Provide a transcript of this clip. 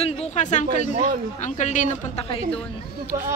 Bukas, Uncle Lino, punta kayo doon.